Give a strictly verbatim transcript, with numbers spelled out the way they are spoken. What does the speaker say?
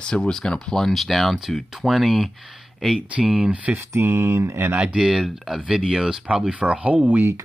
Silver was gonna plunge down to twenty, eighteen, fifteen, and I did uh, videos probably for a whole week.